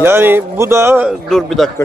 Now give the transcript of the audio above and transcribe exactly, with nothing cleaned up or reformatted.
Yani bu da, dur bir dakika.